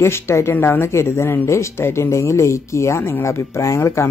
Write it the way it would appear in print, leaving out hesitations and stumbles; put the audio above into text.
ഇഷ്ടമായിട്ടുണ്ടാവുമെന്ന് കരുതുന്നുണ്ട്. ഇഷ്ടമായിട്ടുണ്ടെങ്കിൽ ലൈക്ക് ചെയ്യുക, നിങ്ങളുടെ അഭിപ്രായങ്ങൾ.